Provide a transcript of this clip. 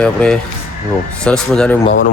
આપણે સરસ મજાનું માવાનું.